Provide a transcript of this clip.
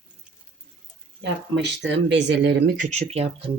Yapmıştım bezelerimi küçük yaptım.